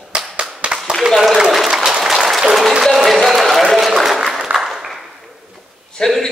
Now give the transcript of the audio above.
쉽게 말하면 통진당 해산 안 하려면 새누리.